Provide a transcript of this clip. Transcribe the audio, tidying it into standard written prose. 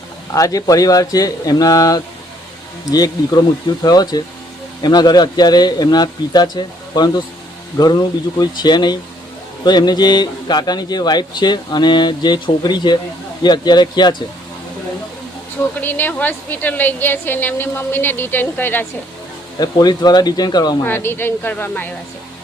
આ જે પરિવાર છે, એમના જે એક દીકરો મૃત્યુ થયો છે, એમના ઘરે અત્યારે એમના પિતા છે, પરંતુ ઘરનું બીજું કોઈ છે નહીં. તો એમને જે કાકાની જે વાઈફ છે અને જે છોકરી છે એ અત્યારે ક્યાં છે? છોકરીને હોસ્પિટલ લઈ ગયા છે અને એમની મમ્મીને ડિટેન કર્યા છે. એ પોલીસ દ્વારા ડિટેન કરવામાં આવ્યા? ડિટેન કરવામાં આવ્યા છે.